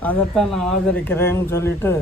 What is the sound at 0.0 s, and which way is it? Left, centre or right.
Speech, centre.